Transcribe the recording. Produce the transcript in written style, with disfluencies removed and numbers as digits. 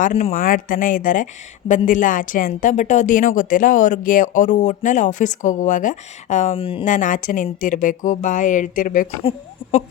Horn ಮಾಡ್ತಾನೆ ಇದ್ದಾರೆ, ಬಂದಿಲ್ಲ ಆಚೆ ಅಂತ. ಬಟ್ ಅದೇನೋ ಗೊತ್ತಿಲ್ಲ ಅವ್ರಿಗೆ, ಅವರು ಒಟ್ನಲ್ಲಿ ಆಫೀಸ್ಗೆ ಹೋಗುವಾಗ ನಾನು ಆಚೆ ನಿಂತಿರಬೇಕು, ಬಾಯ್ ಹೇಳ್ತಿರ್ಬೇಕು.